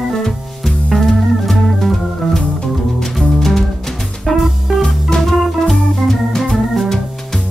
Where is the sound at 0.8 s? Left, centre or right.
Centre.